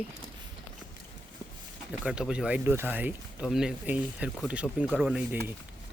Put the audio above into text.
નકર તો પછી વાયદો થાય તો અમને કંઈ સરખોથી શોપિંગ કરવા નહીં દઈએ.